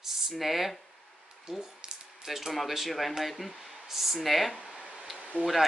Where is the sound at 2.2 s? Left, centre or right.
Centre.